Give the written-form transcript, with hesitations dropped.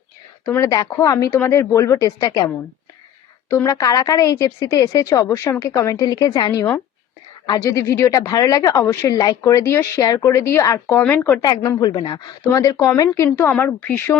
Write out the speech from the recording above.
তোমরা দেখো, আমি তোমাদের বলবো টেস্টটা কেমন। তোমরা কারা কারা এই জেপসিতে এসেছো অবশ্যই আমাকে কমেন্টে লিখে জানিও। আর যদি ভিডিওটা ভালো লাগে অবশ্যই লাইক করে দিও, শেয়ার করে দিও, আর কমেন্ট করতে একদম ভুলবে না। তোমাদের কমেন্ট কিন্তু আমার ভীষণ।